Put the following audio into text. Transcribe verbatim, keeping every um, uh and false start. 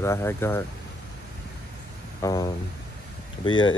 I had got. Um, but yeah.